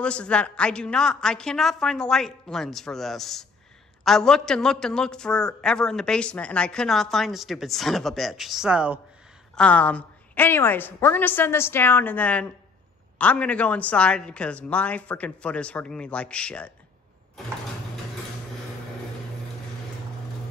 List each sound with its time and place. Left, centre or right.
0.0 s a woman's voice: centre
9.6 s a woman's voice: centre